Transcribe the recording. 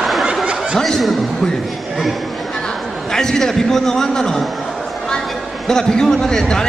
何してるの？ここで。大好きだからビッグバンのファンなの。だからビッグバンの中で誰